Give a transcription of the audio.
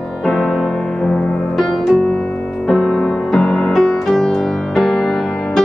(no speech)